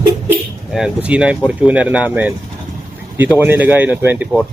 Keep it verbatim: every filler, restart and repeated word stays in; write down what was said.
Ayan, busina yung Fortuner namin. Dito ko nilagay no twenty fourteen.